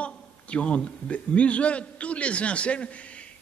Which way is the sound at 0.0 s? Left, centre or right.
Left.